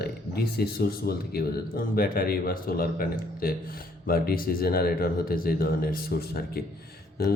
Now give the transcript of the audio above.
DC source বলতে কী বোঝায়? ধরুন ব্যাটারি বা সোলার প্যানেল হতে বা ডিসি জেনারেটর হতে যে ধরনের সোর্স আর কি।